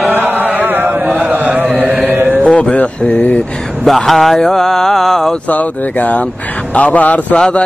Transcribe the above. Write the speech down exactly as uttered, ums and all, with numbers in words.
Ubixi baxayo sawdigan abaarsada.